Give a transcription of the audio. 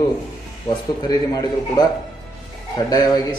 ವಸ್ತು ಖರೀದಿ ಮಾಡಿದರೂ ಕೂಡ ಕಡ್ಡಾಯವಾಗಿ.